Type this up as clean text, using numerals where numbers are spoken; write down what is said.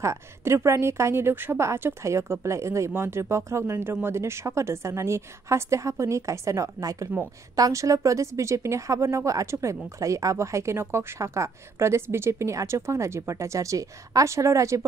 Tripura ni kaini Lok Sabha achuk thaio kwplai wngwi Montri Bokhrok Narendra Modi ni sokot rwjaknani haste haphangni kaisa no naikolmung. Tangsalo Pradesh BJP ni habanogo achuklaimung khlai abo haikeno kok saka Pradesh BJP ni achukphang Rajib Bhattacharjee. A salo Rajib।